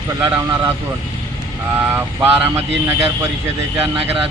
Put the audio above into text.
लढवणार असून बारामती नगर परिषदेच्या.